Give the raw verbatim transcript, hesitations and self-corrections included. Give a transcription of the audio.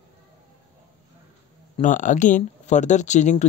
Now again further changing to